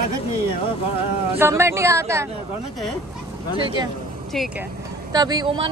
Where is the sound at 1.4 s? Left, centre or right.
Centre.